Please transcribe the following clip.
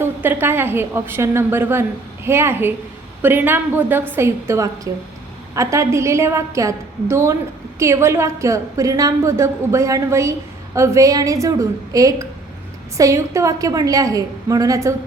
उत्तर काय आहे? ऑप्शन नंबर 1 हे आहे परिणामबोधक संयुक्त वाक्य. आता दिलेल्या वाक्यात दोन केवल वाक्य परिणामबोधक उभयान्वयी अव्ययाने जोडून एक संयुक्त वाक्य बनले आहे, म्हणून याचं.